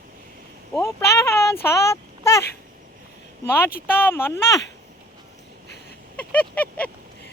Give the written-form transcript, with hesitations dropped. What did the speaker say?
Kuv plaub hau ntxhov tag, mov tsis tau mov noj.